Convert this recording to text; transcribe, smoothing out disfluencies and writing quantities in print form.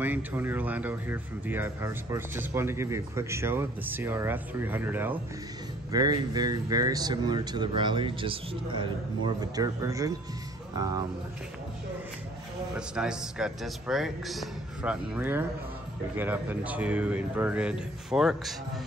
Wayne, Tony Orlando here from VI Powersports. Just wanted to give you a quick show of the CRF300L. Very, very, very similar to the Rally, just more of a dirt version. What's nice, it's got disc brakes, front and rear. You get up into inverted forks.